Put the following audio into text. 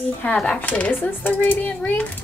We have, actually, is this the Radiant Reef?